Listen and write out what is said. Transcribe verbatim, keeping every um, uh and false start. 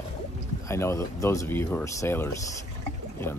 I know that those of you who are sailors, you know,